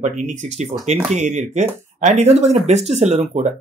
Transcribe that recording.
But இன்னைக்கு 64 10K ஏறி இருக்கு. அண்ட் இது வந்து பார்த்தீங்கன்னா பெஸ்ட் செல்லரும் கூட.